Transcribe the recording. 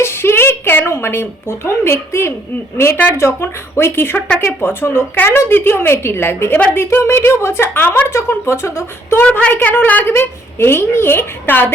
সে কেন, মানে প্রথম ব্যক্তি মেয়েটার যখন ওই কিশোরটাকে পছন্দ, কেন দ্বিতীয় মেয়েটির লাগবে? এবার দ্বিতীয় মেয়েটিও বলছে আমার যখন পছন্দ তোর ভাই কেন লাগবে? এই নিয়ে তাদের।